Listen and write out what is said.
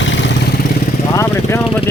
તો આપણે ભેહું બધી.